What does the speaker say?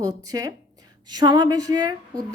হচ্ছে। সমাবেশের।